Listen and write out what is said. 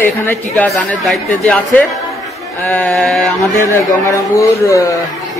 এখানে টিকা দানের দায়িত্বে যে আছে আমাদের গঙ্গারামপুর।